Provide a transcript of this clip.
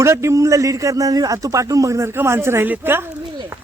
पुढं टीमला लीड करणार आणि आता पाठून बघणार का माणसं राहिलेत का?